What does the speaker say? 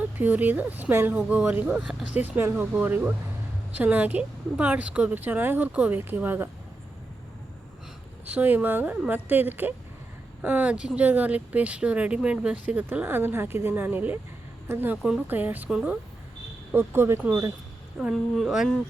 ಪ್ಯೂರಿದು smell ಹೋಗೋವರೆಗೂ, ಹಸಿ smell ಹೋಗೋವರೆಗೂ ಚೆನ್ನಾಗಿ ಬಾಡಿಸ್ಕೋಬೇಕು, ಚೆನ್ನಾಗಿ ಹುರ್ಕೋಬೇಕು ಇವಾಗ. ಸೊ ಇವಾಗ ಮತ್ತೆ ಇದಕ್ಕೆ ginger garlic paste readymade ಸಿಗುತ್ತಲ್ಲ, ಅದನ್ನು ಹಾಕಿದ್ದೀನಿ ನಾನಿಲ್ಲಿ. ಅದನ್ನ ಹಾಕ್ಕೊಂಡು ಕೈ ಆಡಿಸ್ಕೊಂಡು ಹುರ್ಕೋಬೇಕು ನೋಡಿರಿ. ಒಂದು.